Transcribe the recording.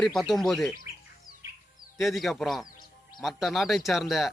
19 தேதிக்கு அப்புறம் மற்ற நாட்டை சார்ந்த